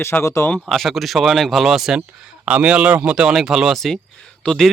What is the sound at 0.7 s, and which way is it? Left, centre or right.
Speech, centre.